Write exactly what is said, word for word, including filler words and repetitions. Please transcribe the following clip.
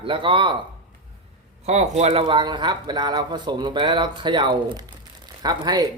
แล้วก็ ข้อควรระวังนะครับ เวลาเราผสมลงไปแล้วเราเขย่า ครับให้